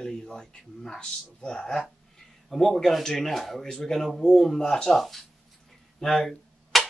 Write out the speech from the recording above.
Jelly-like mass there. And what we're going to do now is we're going to warm that up. Now,